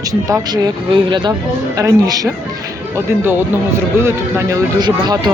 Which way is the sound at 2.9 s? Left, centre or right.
Right.